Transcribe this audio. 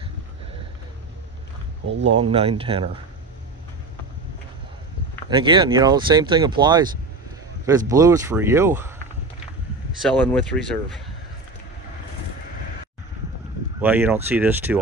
Old long 9-tenner. And again, you know, the same thing applies. If it's blue, it's for you. Selling with reserve. Well, you don't see this too